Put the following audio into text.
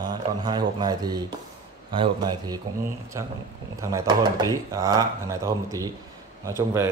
Đó, còn hai hộp này thì cũng chắc cũng thằng này to hơn một tí. Đó, thằng này to hơn một tí. Nói chung về.